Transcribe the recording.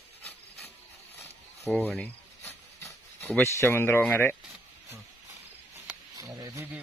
Oh, ini. Kobâsa mon terro ngarè'. Ngarè' bibi.